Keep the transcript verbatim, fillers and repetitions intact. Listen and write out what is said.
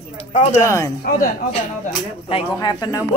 All done. All done. All done. All done. Ain't gonna happen no more.